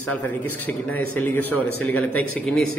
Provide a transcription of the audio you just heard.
Αλφα Εθνικής ξεκινάει σε λίγες ώρες, σε λίγα λεπτά έχει ξεκινήσει.